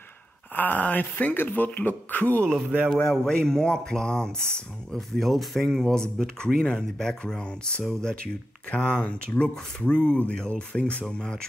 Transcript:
I think it would look cool if there were way more plants, if the whole thing was a bit greener in the background, so that you can't look through the whole thing so much.